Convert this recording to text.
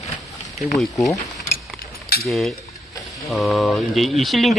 빼고 있고, 이제 이 실링.